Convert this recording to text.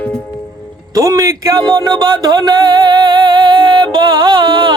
তুমি কেমন বাঁধনে।